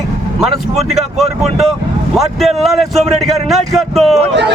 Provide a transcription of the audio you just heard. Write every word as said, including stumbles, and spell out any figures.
మనస్ఫూర్తిగా కోరుకుంటూ, వర్ధిల్లాలి సోమిరెడ్డి గారి నాయకత్వం.